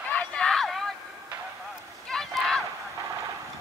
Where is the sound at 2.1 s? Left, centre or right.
Centre.